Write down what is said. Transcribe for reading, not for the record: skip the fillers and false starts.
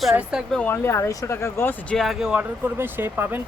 Price থাকবে only 250 টাকা গজ। যে আগে অর্ডার করবেন সেই পাবেন।